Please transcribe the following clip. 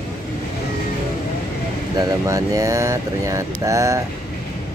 Dalamannya ternyata.